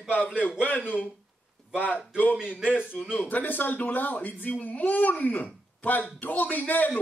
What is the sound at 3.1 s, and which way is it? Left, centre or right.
Speech, left.